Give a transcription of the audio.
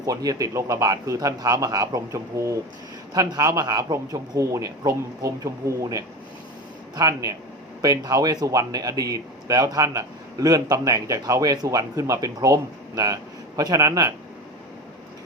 คนที่จะติดโรคระบาดคือท่านท้าวมหาพรหมชมพู ท่านท้าวมหาพรหมชมพูเนี่ยพรหมชมพูเนี่ย ท่านเนี่ยเป็นท้าวเวสสุวรรณในอดีต แล้วท่านน่ะเลื่อนตำแหน่งจากท้าวเวสสุวรรณขึ้นมาเป็นพรหมนะเพราะฉะนั้นน่ะ